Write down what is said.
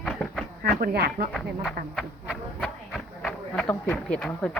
หาคนอยากเนาะได้มาตำกิน มันต้องเผ็ดๆมันค่อย